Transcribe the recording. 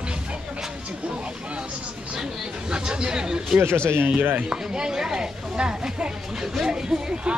Woyɛ sure sɛ yɛn yera.